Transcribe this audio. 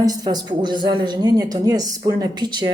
Państwa, współuzależnienie to nie jest wspólne picie.